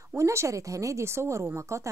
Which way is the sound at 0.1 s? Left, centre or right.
Right.